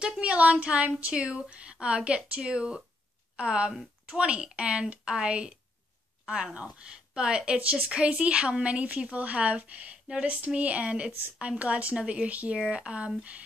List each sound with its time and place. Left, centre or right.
0.0 s a woman's voice: right